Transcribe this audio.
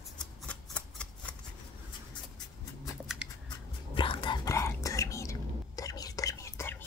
Pronta para dormir, dormir, dormir, dormir.